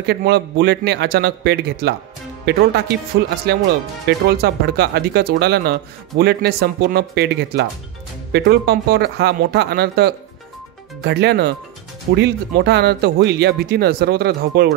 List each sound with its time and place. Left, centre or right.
0.0 s speech: right